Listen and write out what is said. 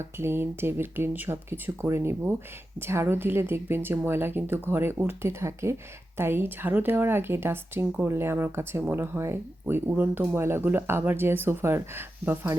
Clean, table clean সব কিছু করে নিব। ঝাড়ু দিলে দেখবেন যে ময়লা কিন্তু ঘরে উঠতে থাকে, তাই ঝাড়ু দেওয়ার আগে ডাস্টিং করলে আমার কাছে মনে হয় ওই উড়ন্ত ময়লাগুলো আবার যে সোফার বা।